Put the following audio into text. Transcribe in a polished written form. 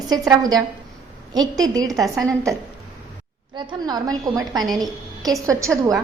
असेच राहू द्या. 1 ते 1.5 तासानंतर प्रथम नॉर्मल कोमट पाण्याने केस स्वच्छ धुवा.